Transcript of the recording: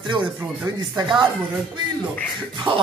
3 ore è pronta, quindi sta calmo, tranquillo.